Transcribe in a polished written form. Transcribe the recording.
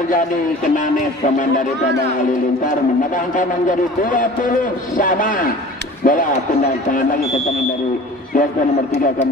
Terjadi kena net pemain daripada Halilintar menambah angka menjadi 20 sama. Bola pindah tangan lagi ke tangan dari Joko nomor 3.